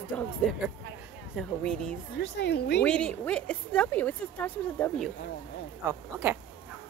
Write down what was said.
Dogs there. No, Wheaties. You're saying Wheaties. Wheatie. Wait, it's W. It starts with a W. I don't know. Oh, okay.